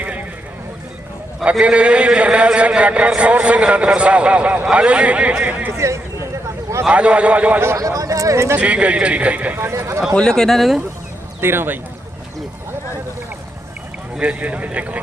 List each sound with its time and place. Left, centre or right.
1.5 s a man's voice: centre
5.7 s speech: right
6.8 s a man's voice: centre
7.8 s a sound: right
8.5 s a man's voice: centre
9.6 s speech: right
10.2 s speech: centre
11.3 s speech: right
14.2 s a man's voice: right